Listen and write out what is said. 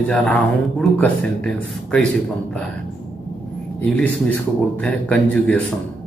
जा रहा हूँ कुँड़ुख़ का सेंटेंस कैसे बनता है। इंग्लिश में इसको बोलते हैं कंजुगेशन।